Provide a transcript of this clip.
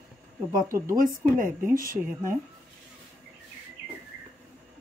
Eu boto 2 colheres bem cheias, né?